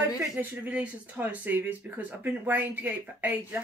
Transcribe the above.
I think they should have released the entire series because I've been waiting to get it for ages.